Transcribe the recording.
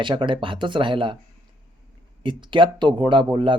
त्याच्याकडे पाहतच राहिला. इतक्यात तो घोडा बोलला.